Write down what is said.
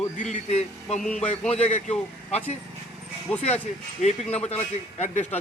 দিল্লিতে বা মুম্বাইয়ে কোনো জায়গায় কেউ আছে, বসে আছে, এই এপিক নাম্বার চালাচ্ছে, অ্যাড্রেসটা।